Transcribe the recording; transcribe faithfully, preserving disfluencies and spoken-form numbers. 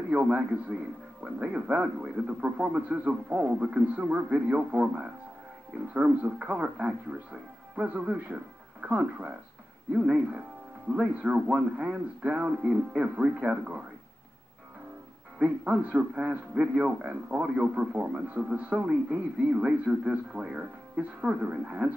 Video Magazine when they evaluated the performances of all the consumer video formats in terms of color accuracy, resolution, contrast, you name it. Laser won hands down in every category. The unsurpassed video and audio performance of the Sony A V Laserdisc player is further enhanced.